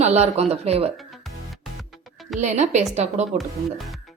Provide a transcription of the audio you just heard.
நல்லாயிருக்கும் அந்த ஃப்ளேவர். இல்லைன்னா பேஸ்ட்டாக கூட போட்டுக்கோங்க.